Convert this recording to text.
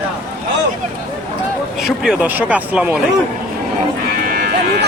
সুপ্রিয় দর্শক, আসসালামু আলাইকুম।